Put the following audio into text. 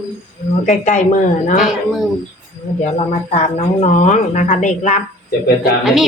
อ๋อใกล้ๆมือเนาะ ใกล้มือ เดี๋ยวเรามาตามน้องๆนะคะ เด็กรับ จะไปตาม อันนี้